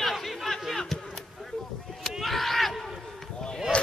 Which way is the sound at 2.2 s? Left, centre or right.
Centre.